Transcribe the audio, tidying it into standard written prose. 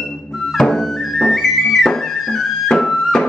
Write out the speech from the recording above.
(no speech)